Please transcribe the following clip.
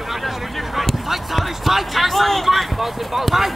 Tight, tight, tight, tight.